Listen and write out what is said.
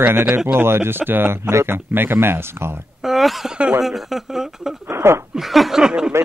In it, it will just make a mess, caller. Blender. Huh. I never made